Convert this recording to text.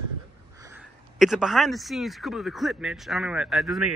It's a behind the scenes clip of the clip, Mitch. I don't know, it doesn't make